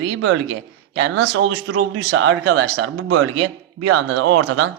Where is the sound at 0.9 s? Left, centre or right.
Right.